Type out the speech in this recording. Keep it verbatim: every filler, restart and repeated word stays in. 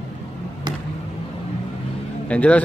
Yang jelas.